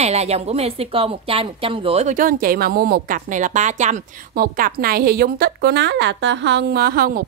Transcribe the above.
Này là dòng của Mexico, một chai 150 cô chú anh chị, mà mua một cặp này là 300. Một cặp này thì dung tích của nó là hơn hơn.